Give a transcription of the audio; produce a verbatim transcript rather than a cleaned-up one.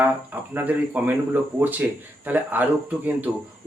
আপনাদের ওই কমেন্টগুলো পড়ছে, তাহলে আরও একটু কিন্তু।